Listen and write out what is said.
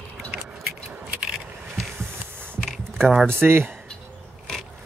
Kind of hard to see.